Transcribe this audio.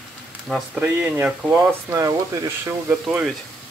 Настроение классное, вот и решил готовить.